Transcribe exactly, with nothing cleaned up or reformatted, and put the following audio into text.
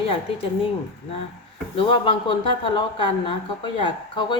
อยากที่จะนิ่งนะ หรือว่าบางคนถ้าทะเลาะกันนะเขาก็อยากเขาก็